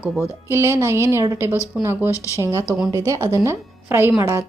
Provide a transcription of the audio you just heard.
ಹಾಕೋಬೋದು. ಇಲ್ಲೇ ನಾ ಏನು 2 ಟೇಬಲ್ ಸ್ಪೂನ್ ಆಗುವಷ್ಟು ಶೇಂಗಾ ತೊಗೊಂಡಿದ್ದೆ, ಅದನ್ನು ಫ್ರೈ.